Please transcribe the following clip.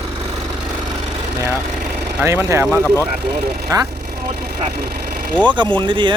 เนี่ยครับอันนี้มันแถมมากับรถ ฮะ โอ้กระมุนดีๆนะ